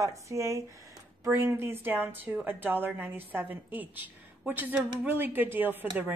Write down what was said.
Bringing these down to $1.97 each, which is a really good deal for the